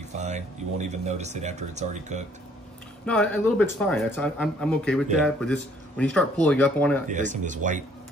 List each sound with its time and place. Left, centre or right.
0.1 s speech: right
3.1 s speech: centre
7.1 s speech: right